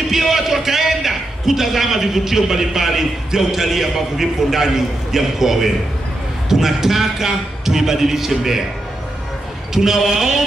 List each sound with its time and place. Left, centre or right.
0.1 s a man's voice: centre
9.8 s a man's voice: centre